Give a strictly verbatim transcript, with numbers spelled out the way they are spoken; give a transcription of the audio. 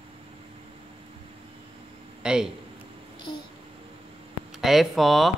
A. A for.